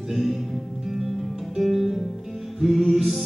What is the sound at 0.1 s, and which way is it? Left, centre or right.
Music, centre.